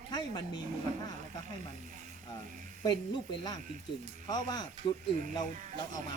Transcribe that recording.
ให้มันมีมูลค่าแล้วก็ให้มัน เป็นรูปเป็นร่างจริง ๆ เพราะว่าจุดอื่นเราเอามา